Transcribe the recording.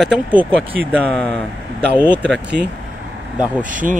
Até um pouco aqui da outra aqui, da roxinha.